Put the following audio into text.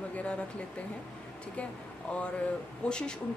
वगैरह रख लेते हैं, ठीक है। और कोशिश उन।